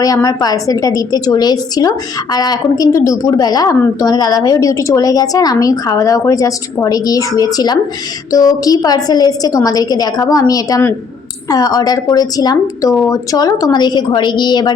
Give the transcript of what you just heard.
আমার পার্সেলটা দিতে চলে এসেছিলো। আর এখন কিন্তু দুপুরবেলা, তোমাদের দাদাভাইও ডিউটি চলে গেছে, আর আমি খাওয়া দাওয়া করে জাস্ট ঘরে গিয়ে শুয়েছিলাম। তো কী পার্সেল এসছে তোমাদেরকে দেখাবো। আমি এটা অর্ডার করেছিলাম। তো চলো তোমাদেরকে ঘরে গিয়ে এবার।